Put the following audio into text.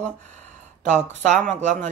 Так, самое главное.